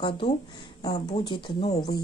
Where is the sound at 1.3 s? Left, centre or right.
Left.